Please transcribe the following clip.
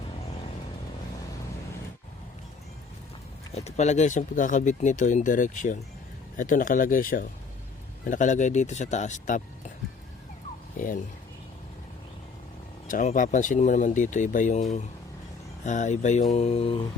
Ito pala guys yung pagkakabit nito, yung direction. Ito nakalagay siya, oh. May nakalagay dito sa taas, top. Ayan. Tsaka mapapansin mo naman dito, iba yung